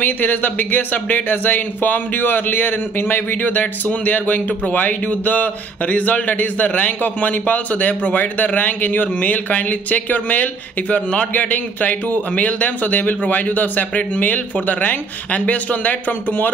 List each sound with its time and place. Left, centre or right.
0.0 s a man's voice: left